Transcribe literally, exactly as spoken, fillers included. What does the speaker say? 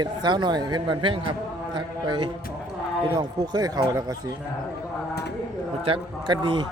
สาวหน่อยเพชรบันแพงครับ ทักไป พี่น้องผู้เคยเข้าแล้วก็สิ รู้จักกันดี